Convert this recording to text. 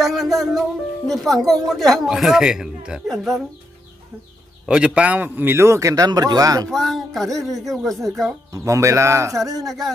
Di panggung dia mangkap. Kénten. Oh, Jepang milu kénten berjuang. Oh, Jepang kari riki ugas nika. Membela. Jepang sari nika.